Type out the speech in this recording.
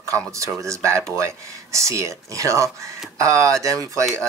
Combo tutorial with this bad boy, see it, you know. Then we play